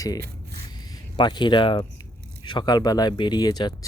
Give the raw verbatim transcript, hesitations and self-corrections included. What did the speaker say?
পাখিরা সকালবেলায় বেরিয়ে যাচ্ছে।